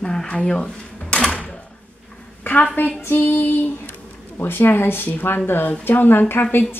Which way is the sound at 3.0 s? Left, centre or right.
Left.